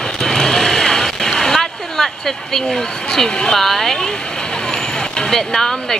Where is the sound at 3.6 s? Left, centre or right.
Centre.